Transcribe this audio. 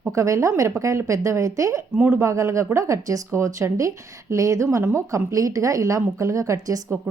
ఒకవేళ మిరపకాయలు పెద్దవైతే 3 భాగాలుగా కూడా కట్ చేసుకోవచ్చండి. లేదు మనము కంప్లీట్గా ఇలా ముక్కలుగా కట్ చేసుకోకుండా.